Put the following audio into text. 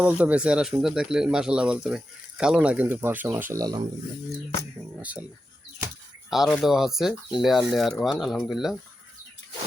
বলতে হবে, চেহারা সুন্দর দেখলে মাশাল্লাহ বলতে হবে। কালো না কিন্তু ফর্সা, মাশাল্লাহ, আলহামদুলিল্লাহ, মাশাল্লাহ। আরও দেওয়া হচ্ছে layer layer one, আলহামদুলিল্লাহ।